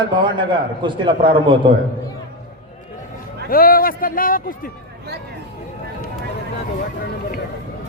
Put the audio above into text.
भवानीनगर कुस्तीला प्रारंभ होतोय. वस्ताद, लावा कुस्ती.